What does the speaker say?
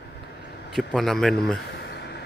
Και που αναμένουμε.